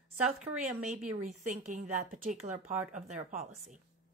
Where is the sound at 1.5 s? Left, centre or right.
Right.